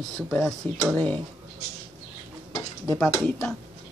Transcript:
Su pedacito de patita.